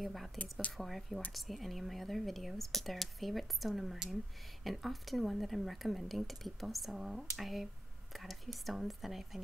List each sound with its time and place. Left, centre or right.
0.0 s speech: centre
0.4 s speech: left
0.7 s speech: centre